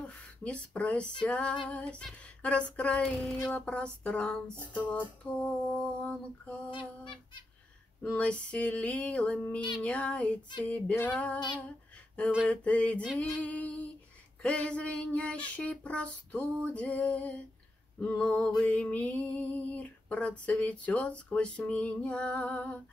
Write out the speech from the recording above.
Не спросясь, раскроила пространство тонко, населила меня и тебя в этой дикой звенящей простуде. Новый мир процветет сквозь меня.